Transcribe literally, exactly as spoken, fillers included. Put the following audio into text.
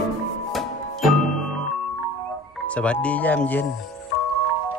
สวัสดียามเย็น